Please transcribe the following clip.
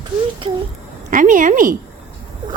আমি আমি।